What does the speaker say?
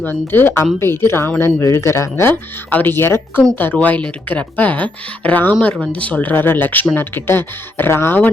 வந்து அம்பெய்தி ராவணன் விழுகிறாங்க. அவர் இறக்கும் தருவாயில் இருக்கிறப்ப ராமர் வந்து சொல்றாரு லக்ஷ்மணர்கிட்ட,